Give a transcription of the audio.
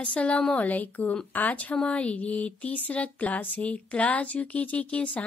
अस्सलामुअलैकुम। आज हमारी ये तीसरा क्लास है, क्लास UKG के।